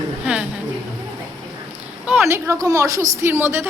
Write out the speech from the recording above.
হ্যাঁ হ্যাঁ, অনেক রকম অস্বস্তির মধ্যে।